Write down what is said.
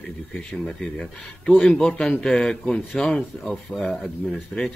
Education material. Two important concerns of administrators.